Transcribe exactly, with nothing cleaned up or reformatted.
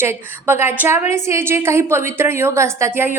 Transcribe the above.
आहेत. बघा, ज्यावेळेस हे जे काही पवित्र योग असतात या.